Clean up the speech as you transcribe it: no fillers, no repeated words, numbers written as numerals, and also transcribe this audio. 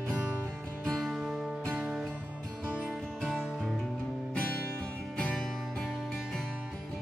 (no speech)